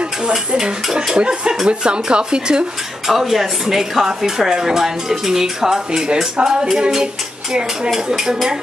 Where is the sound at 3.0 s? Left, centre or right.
Centre.